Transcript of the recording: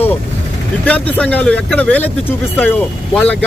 విద్యార్థి సంఘాలు ఎక్కడ వేలెత్తి చూపిస్తాయో వాళ్ళ.